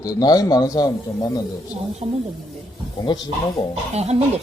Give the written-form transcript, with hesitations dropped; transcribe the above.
나이 많은 사람 좀 만난 적 없어? 아, 한 번도 없는데. 공같이 좀 하고. 아, 한 번도.